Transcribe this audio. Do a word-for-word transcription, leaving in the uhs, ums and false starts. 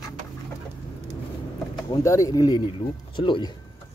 Korang tarik relay ni dulu, seluk je.